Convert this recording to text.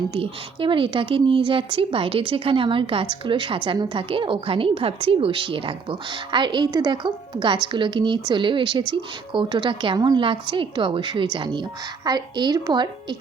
দিয়ে। এবার এটাকে নিয়ে যাচ্ছি বাইরে, যেখানে আমার গাছগুলো সাজানো থাকে ওখানেই ভাবছি বসিয়ে রাখবো। আর এই তো দেখো গাছগুলোকে নিয়ে চলেও এসেছি। কৌটোটা কেমন লাগছে একটু অবশ্যই জানিও। আর এরপর।